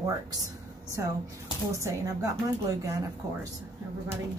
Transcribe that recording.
Works. So we'll see. And I've got my glue gun, of course. Everybody